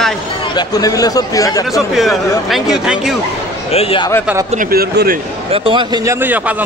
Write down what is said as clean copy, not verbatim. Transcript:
Bekkune bile sotti. Bekkune sotti. Thank you, thank you. Ei je aro tarattun pijor guri. Te tomar henjan oye pajon?